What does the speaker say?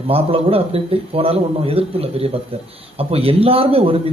மாப்பிள்ளை கூட அப்படி இப்படி போனாலும் ஒன்றும் எதிர்ப்பு இல்லை, பெரிய பக்தர். அப்போ எல்லாருமே.